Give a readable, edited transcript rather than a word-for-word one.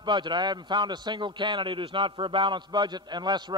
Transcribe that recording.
Budget. I haven't found a single candidate who's not for a balanced budget and less.